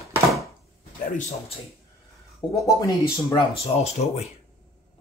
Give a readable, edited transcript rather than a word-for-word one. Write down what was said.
Very salty. But what we need is some brown sauce, don't we?